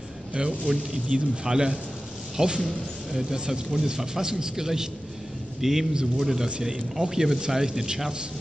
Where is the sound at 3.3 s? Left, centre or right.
Right.